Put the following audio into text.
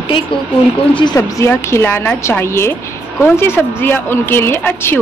कुत्ते को कौन कौन सी सब्जियां खिलाना चाहिए, कौन सी सब्जियां उनके लिए अच्छी।